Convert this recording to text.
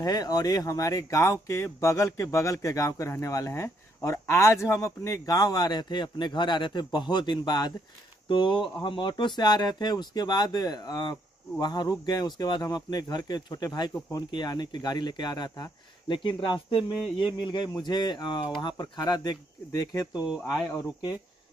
है और ये हमारे गांव के बगल के गांव के रहने वाले हैं। और आज हम अपने गांव आ रहे थे, अपने घर आ रहे थे बहुत दिन बाद। तो हम ऑटो से आ रहे थे, उसके बाद वहाँ रुक गए। उसके बाद हम अपने घर के छोटे भाई को फ़ोन किए आने की, गाड़ी लेके आ रहा था, लेकिन रास्ते में ये मिल गए मुझे। वहाँ पर खड़ा देखे तो आए और रुके।